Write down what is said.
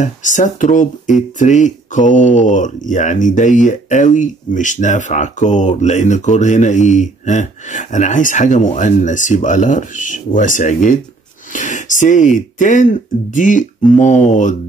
Cette robe est très courte، يعني ضيق قوي، مش نافعة court، لأن court هنا إيه؟ ها، أنا عايز حاجة مؤنث، يبقى large، واسع جدا. C'est une démodée.